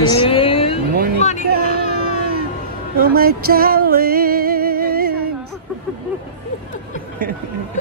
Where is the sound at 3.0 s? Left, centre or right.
Right.